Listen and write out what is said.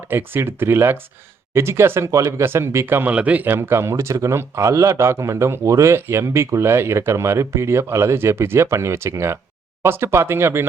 Exceed 3 lakhs. Education qualification BCom அல்லது M Com முடிச்சிருக்கணும். எல்லா டாக்குமெண்ட்டும் ஒரு எம்பிக்குள்ளே இருக்கிற மாதிரி பிடிஎஃப் அல்லது ஜேபிஜியை பண்ணி வச்சுக்கோங்க. ஃபஸ்ட்டு பார்த்தீங்க அப்படின்னா